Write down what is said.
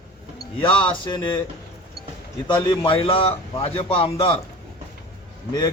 या आशेने इथली महिला भाजपा आमदार.